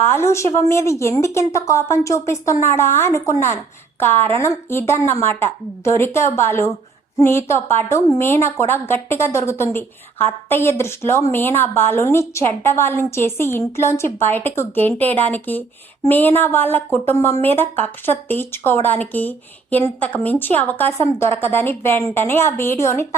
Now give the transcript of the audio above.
బాలు శివ మీద ఎందుకింత కోపం చూపిస్తున్నాడా అనుకున్నాను. కారణం ఇదన్నమాట. దొరికావు బాలు, నీతో పాటు మీనా కూడా గట్టిగా దొరుకుతుంది. అత్తయ్య దృష్టిలో మీనా బాలుల్ని చెడ్డ వాళ్ళని చేసి ఇంట్లోంచి బయటకు గెంటేయడానికి, మీనా వాళ్ళ కుటుంబం మీద కక్ష తీర్చుకోవడానికి ఇంతకు మించి అవకాశం దొరకదని వెంటనే ఆ వీడియోని